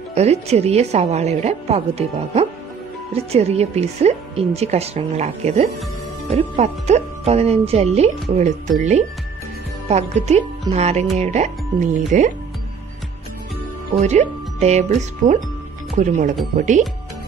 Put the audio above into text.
ഒരു ചെറിയ സവാളയുടെ പകുതി ഭാഗം, ഒരു ചെറിയ പീസ് ഇഞ്ചി കഷ്ണങ്ങളാക്കിയത്, ഒരു 10-15 അല്ലി വെളുത്തുള്ളി, പകുതി നാരങ്ങയുടെ നീര്, ഒരു ടേബിൾ സ്പൂൺ കുരുമുളക് പൊടി.